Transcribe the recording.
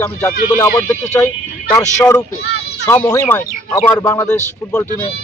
আমি জাতীয় দলে আবার দেখতে চাই, তার স্বরূপে স্বমহিমায় আবার বাংলাদেশ ফুটবল টিমে।